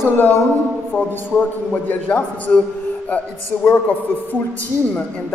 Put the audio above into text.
Alone for this work in Wadi El Jarf. It's a work of a full team, and